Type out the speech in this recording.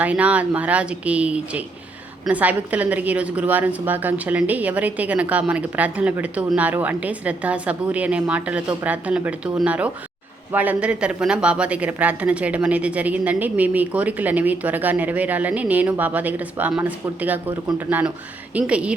సాయినాథ్ మహారాజ్కి జై. మన సాయి భక్తులందరికీ ఈరోజు గురువారం శుభాకాంక్షలు అండి. ఎవరైతే కనుక మనకి ప్రార్థనలు పెడుతూ ఉన్నారో, అంటే శ్రద్ధ సబూరి అనే మాటలతో ప్రార్థనలు పెడుతూ ఉన్నారో వాళ్ళందరి తరపున బాబా దగ్గర ప్రార్థన చేయడం అనేది జరిగిందండి. మీ మీ కోరికలు అనేవి త్వరగా నెరవేరాలని నేను బాబా దగ్గర మనస్ఫూర్తిగా కోరుకుంటున్నాను. ఇంకా ఈ